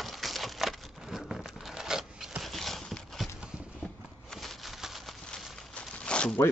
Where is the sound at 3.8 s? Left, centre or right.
Left.